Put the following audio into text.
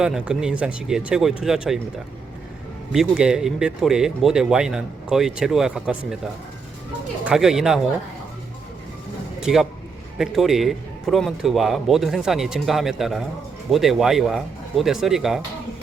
금리 인상 시기에 최고의 투자처입니다. 미국의 inventory 모델 Y는 거의 제로와 가깝습니다. 가격 인하 후 기가팩토리 프로몬트와 모든 생산이 증가함에 따라 모델 Y와 모델 3가